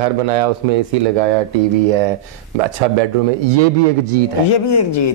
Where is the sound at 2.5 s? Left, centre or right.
Right.